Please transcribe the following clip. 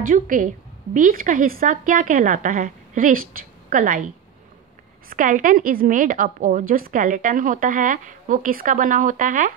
बाजू के बीच का हिस्सा क्या कहलाता है? रिस्ट, कलाई। Skeleton is made up of, जो स्केलेटन होता है वो किसका बना होता है?